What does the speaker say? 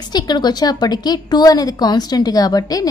Next ఇక్కడికి వచ్చేప్పటికి 2 అనేది కాన్స్టెంట్ కాబట్టి.